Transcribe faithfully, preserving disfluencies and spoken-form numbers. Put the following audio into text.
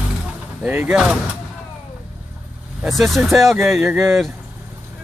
There you go. That's just your tailgate. You're good.